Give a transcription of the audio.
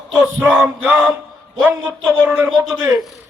শ্রম, ঘাম, বঙ্গুত্ব বরণের মধ্য দিয়ে।